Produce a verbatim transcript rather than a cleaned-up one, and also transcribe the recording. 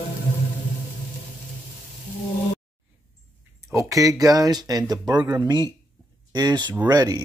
Okay guys, and the burger meat is ready.